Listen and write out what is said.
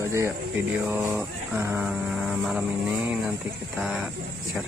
Aja ya video malam ini, nanti kita share.